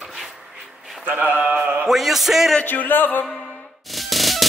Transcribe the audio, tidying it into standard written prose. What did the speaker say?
Tadaa! When you say that you love him.